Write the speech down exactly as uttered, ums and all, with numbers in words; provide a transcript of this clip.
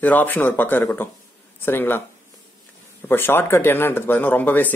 இது ஆப்ஷன் ஒரு பக்கம் இருக்கட்டும், சரிங்களா? இப்போ ஷார்ட்கட் என்னன்றது பார்த்தீங்கன்னா ரொம்பவே